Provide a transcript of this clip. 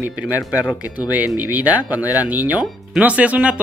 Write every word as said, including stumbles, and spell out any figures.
Mi primer perro que tuve en mi vida cuando era niño. No sé, es una